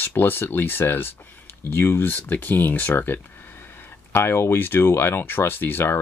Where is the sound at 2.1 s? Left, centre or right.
Left.